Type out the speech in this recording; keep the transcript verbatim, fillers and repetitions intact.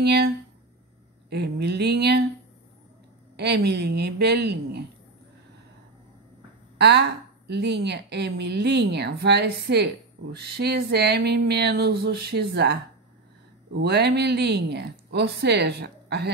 M linha, M linha e B linha. A linha M linha vai ser o X M menos o X A. O M linha, ou seja, a